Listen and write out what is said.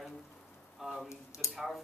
The powerful.